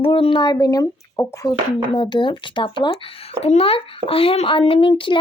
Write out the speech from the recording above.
Bunlar benim okumadığım kitaplar. Bunlar hem anneminkiler.